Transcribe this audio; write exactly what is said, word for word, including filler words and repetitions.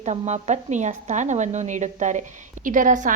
ತಮ್ಮ ಪತ್ನಿಯ ಸ್ಥಾನವನ್ನು ನೀಡುತ್ತಾರೆ. ಇದರ.